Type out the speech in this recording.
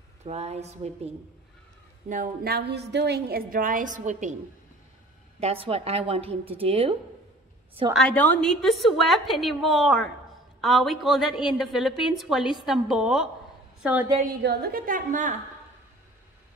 Dry sweeping. No, now he's doing is dry sweeping. That's what I want him to do. So I don't need to sweep anymore. We call that in the Philippines, walis tambo. So there you go. Look at that, Ma.